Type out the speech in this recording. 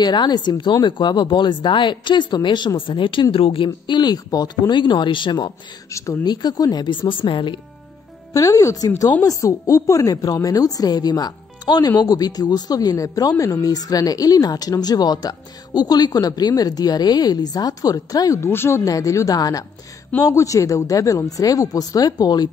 Rane simptome koje ova bolest daje često mešamo sa nečim drugim ili ih potpuno ignorišemo, što nikako ne bismo smeli. Prvi od simptoma su uporne promene u crevima. One mogu biti uslovljene promenom ishrane ili načinom života. Ukoliko, na primjer, dijareja ili zatvor traju duže od nedelju dana. Moguće je da u debelom crevu postoje polipi.